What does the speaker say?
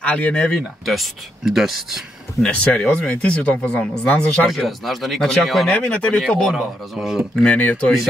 Ali je nevina. 10. 10. Ne, seri, ozbiljno, i ti si u tom fazonu. Znam za Šarkera. Znaš da niko nije Znači, ako je nevina, tebi je to bomba. Orao, razumeš? Meni je to. Mislim,